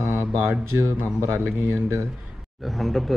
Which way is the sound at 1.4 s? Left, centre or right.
Right.